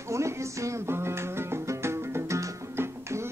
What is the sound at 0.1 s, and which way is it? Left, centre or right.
Music, right.